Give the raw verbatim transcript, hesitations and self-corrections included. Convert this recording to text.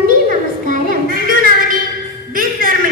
നന്ദി, നമസ്കാരം. Thank you, Navani. This ceremony.